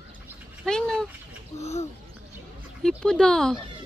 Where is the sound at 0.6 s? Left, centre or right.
Centre.